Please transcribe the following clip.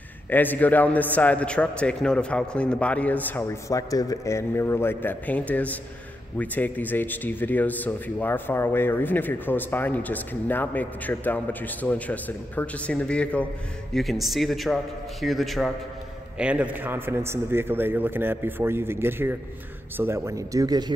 As you go down this side of the truck, take note of how clean the body is, how reflective and mirror-like that paint is. We take these HD videos, so if you are far away or even if you're close by and you just cannot make the trip down, but you're still interested in purchasing the vehicle, you can see the truck, hear the truck, and have confidence in the vehicle that you're looking at before you even get here, so that when you do get here,